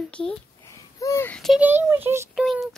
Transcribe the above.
Today we're just doing.